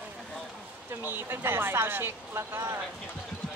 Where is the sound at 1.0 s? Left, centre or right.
Right.